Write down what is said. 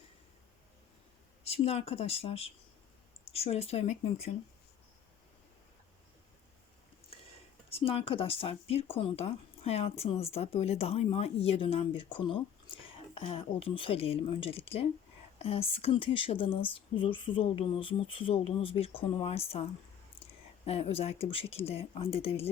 Şimdi arkadaşlar şöyle söylemek mümkün. Şimdi arkadaşlar bir konuda hayatınızda böyle daima iyiye dönen bir konu olduğunu söyleyelim öncelikle. Sıkıntı yaşadığınız, huzursuz olduğunuz, mutsuz olduğunuz bir konu varsa özellikle bu şekilde addedebiliriz.